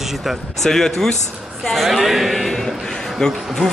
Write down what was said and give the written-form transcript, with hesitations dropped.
Digital. Salut à tous. Salut. Donc vous